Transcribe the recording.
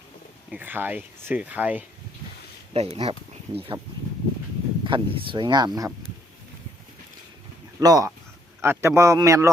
ขายซื้อขาย ได้นะครับ นี่ครับ คันนี้สวยงามนะครับ ล้ออาจจะบ่แม่นล้อ